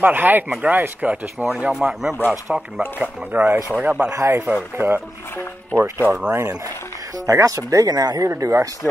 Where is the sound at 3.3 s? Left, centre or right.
Right.